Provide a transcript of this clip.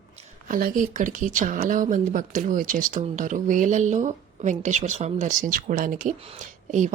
అలాగే ఇక్కడికి చాలా మంది భక్తులు చేస్తూ ఉంటారు. వేలల్లో వెంకటేశ్వర స్వామిని దర్శించుకోవడానికి ఈ.